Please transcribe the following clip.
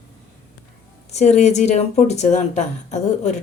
ചെറിയ ജീരകം പൊടിച്ചതാണ് കേട്ടോ, അത് 1.